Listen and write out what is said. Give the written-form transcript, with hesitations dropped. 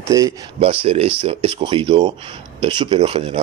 Va a ser escogido el superior general.